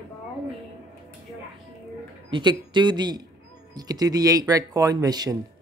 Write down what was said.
You could do the 8 red coin mission.